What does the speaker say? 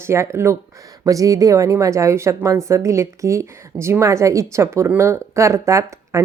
लोक म्हणजे देवाने माझ्या आयुष्यात माणसं दिलेत की जी माझ्या इच्छा पूर्ण करतात. आणि.